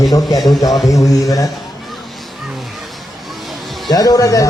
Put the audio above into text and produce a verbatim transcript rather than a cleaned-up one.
พี่นุชแกดูจอทีวีไปนะ เดี๋ยวดูได้เลย